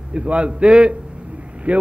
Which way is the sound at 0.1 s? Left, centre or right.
Right.